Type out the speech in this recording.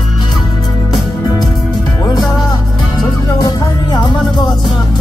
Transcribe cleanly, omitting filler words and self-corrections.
오늘따라 전체적으로 타이밍이 안 맞는 것 같지만.